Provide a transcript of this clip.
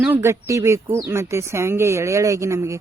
ಇನ್ನೂ ಗಟ್ಟಿ ಬೇಕು ಮತ್ತು ಶಾವಿಗೆ ಎಳೆ ಎಳೆಯಾಗಿ ನಮಗೆ.